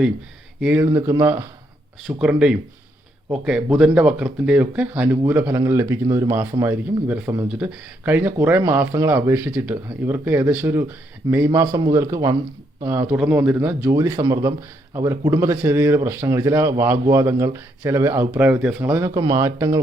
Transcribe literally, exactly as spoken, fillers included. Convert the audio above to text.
ഏഴിൽ നിൽക്കുന്ന ശുക്രന്റെയും ഒക്കെ ബുധന്റെ വക്രത്തിന്റെയൊക്കെ അനുകൂല ഫലങ്ങൾ ലഭിക്കുന്ന ഒരു മാസമായിരിക്കും ഇവരെ സംബന്ധിച്ചിട്ട്. കഴിഞ്ഞ കുറേ മാസങ്ങളെ അപേക്ഷിച്ചിട്ട് ഇവർക്ക് ഏകദേശം ഒരു മെയ് മാസം മുതൽക്ക് വൻ തുടർന്ന് വന്നിരുന്ന ജോലി സമ്മർദ്ദം, അതുപോലെ കുടുംബത്തെ ചെറിയ ചെറിയ പ്രശ്നങ്ങൾ, ചില വാഗ്വാദങ്ങൾ, ചില അഭിപ്രായ വ്യത്യാസങ്ങൾ, അതിനൊക്കെ മാറ്റങ്ങൾ.